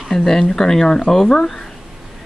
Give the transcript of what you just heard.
And then you're going to yarn over.